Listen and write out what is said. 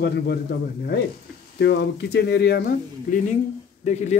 गर्नु पऱ्यो तपाईँहरूले है। त्यो अब किचन एरियामा क्लिनिङदेखि लिएर।